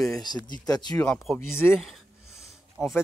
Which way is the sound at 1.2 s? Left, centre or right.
Centre.